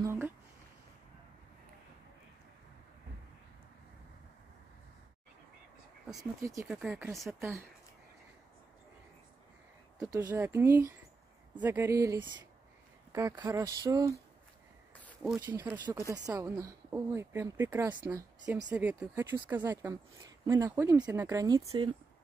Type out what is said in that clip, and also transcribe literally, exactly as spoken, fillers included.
Много. Посмотрите, какая красота. Тут уже огни загорелись. Как хорошо. Очень хорошо, когда сауна. Ой, прям прекрасно. Всем советую. Хочу сказать вам, мы находимся на границе.